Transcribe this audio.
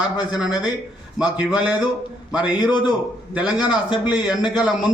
Corporation అనేది మాకు ఇవ్వలేదు. మరి ఈరోజు తెలంగాణ అసెంబ్లీ ఎన్నికల ముందు.